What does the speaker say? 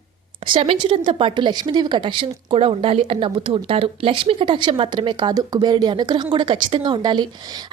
శ్రమించడంతో పాటు లక్ష్మీదేవి కటాక్షం కూడా ఉండాలి అని నమ్ముతూ ఉంటారు. లక్ష్మీ కటాక్షం మాత్రమే కాదు, కుబేరుడి అనుగ్రహం కూడా ఖచ్చితంగా ఉండాలి.